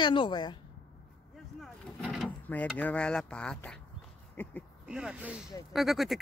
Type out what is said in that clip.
Новая. Я знаю. Моя новая лопата. Давай, проезжай. Ой, какой ты.